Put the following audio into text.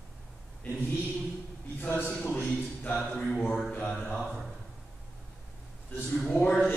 And he, because he believed, got the reward God had offered. This reward